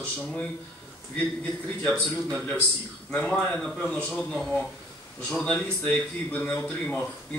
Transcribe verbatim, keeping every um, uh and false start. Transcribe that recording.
Що ми від- відкриті абсолютно для всіх. Немає, напевно, жодного журналіста, який би не отримав.